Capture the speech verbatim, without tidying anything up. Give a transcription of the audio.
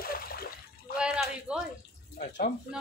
Where are you going? I come. No.